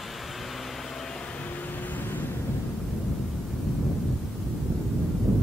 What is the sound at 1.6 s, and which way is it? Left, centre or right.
Vehicle, left.